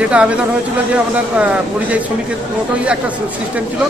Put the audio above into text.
যেটা আবেদন হয়েছিল যে আমাদের পরিযায়ী শ্রমিকের মতোই একটা সিস্টেম ছিল।